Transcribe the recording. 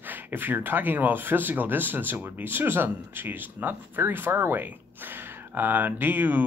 If you're talking about physical distance, it would be Susan. She's not very far away. Do you